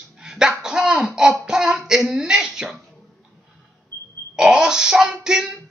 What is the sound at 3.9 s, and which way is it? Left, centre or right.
Grunt, right.